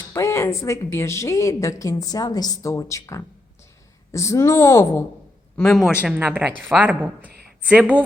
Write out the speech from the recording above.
Пензлик біжить до кінця листочка. Знову ми можемо набрати фарбу. Це був